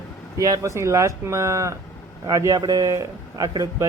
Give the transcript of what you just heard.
ત્યાર પછી લાસ્ટમાં આજે આપણે આ ખેડૂત ભાઈ.